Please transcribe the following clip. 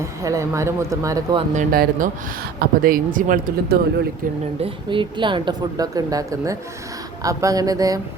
ഇളയന്മാരും മൂത്തന്മാരൊക്കെ വന്നിട്ടുണ്ടായിരുന്നു. അപ്പോൾ അത് ഇഞ്ചി വെളുത്തുള്ളിയും തോലും ഒളിക്കുന്നുണ്ട്. വീട്ടിലാണ് കേട്ടോ ഫുഡൊക്കെ ഉണ്ടാക്കുന്നത്. അപ്പോൾ അങ്ങനെ ദേ.